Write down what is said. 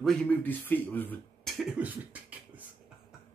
The way he moved his feet, it was ridiculous.